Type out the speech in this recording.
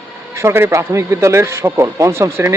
সরকারি প্রাথমিক বিদ্যালয়ের সকল পঞ্চম শ্রেণীর।